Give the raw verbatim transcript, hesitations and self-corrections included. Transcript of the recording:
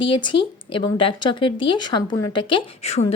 দিয়েছি এবং dark chocolate দিয়ে সম্পূর্ণটাকে সুন্দর।